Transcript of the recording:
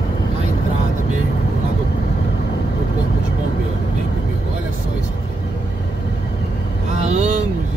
Na entrada mesmo, lá do Corpo de Bombeiro. Vem comigo, olha só isso aqui. Há anos.